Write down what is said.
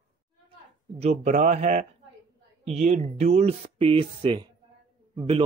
जो ब्रा है ये ड्यूल स्पेस से बिलोंग।